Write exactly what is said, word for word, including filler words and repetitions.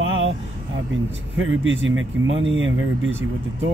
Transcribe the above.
While. I've been very busy making money and very busy with the door.